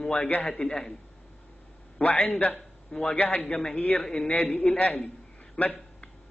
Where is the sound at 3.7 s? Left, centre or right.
Left.